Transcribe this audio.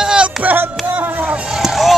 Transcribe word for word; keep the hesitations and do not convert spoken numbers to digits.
Bam, bam.